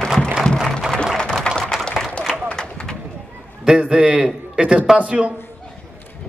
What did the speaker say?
Desde este espacio,